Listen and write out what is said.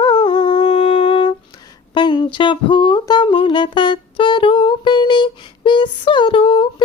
పంచభూతముల తత్వరూపిణి విశ్వరూపిణి.